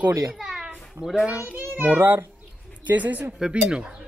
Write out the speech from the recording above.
Coria. Morar. Morar. ¿Qué es eso? Pepino.